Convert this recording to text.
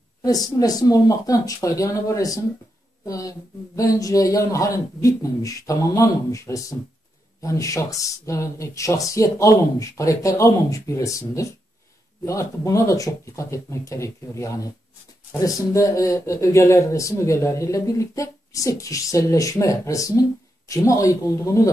Resim resim olmaktan çıkar. Yani bu resim bence yani halen bitmemiş, tamamlanmamış resim. Yani şahsiyet almamış, karakter almamış bir resimdir. Ve artık buna da çok dikkat etmek gerekiyor yani. Resimde ögeler, resim ögeleriyle birlikte ise kişiselleşme, resmin kime ait olduğunu da.